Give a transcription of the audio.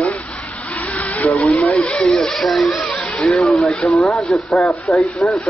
But we may see a change here when they come around just past 8 minutes.